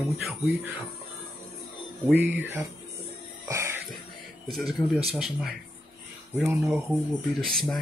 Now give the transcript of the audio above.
We have. This is going to be a special night. We don't know who will be the Smack.